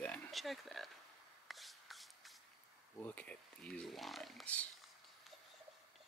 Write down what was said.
Check that. Look at these lines.